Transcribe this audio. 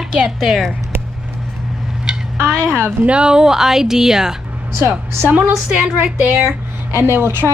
Get there? I have no idea. So someone will stand right there and they will try.